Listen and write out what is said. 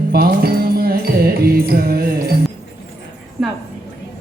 పామగరి. Now.